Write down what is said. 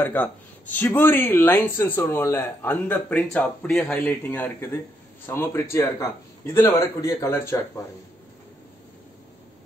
இருக்கா? Shibori lines சொல்லுவோம்ல, அந்த பிரிண்ட்ஸ் அப்படியே ஹைலைட்டிங்கா இருக்குது. செம பிரிட்டியா இருக்கா? இதுல வரக்கூடிய கலர் சார்ட் பாருங்க.